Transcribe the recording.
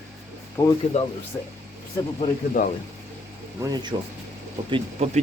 Повикидали все. Все поперекидали. Ну нічого.